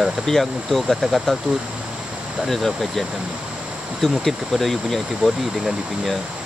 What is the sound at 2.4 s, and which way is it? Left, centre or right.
Speech, centre.